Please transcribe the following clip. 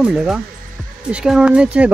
मिलेगा। इसके उन्होंने नीचे।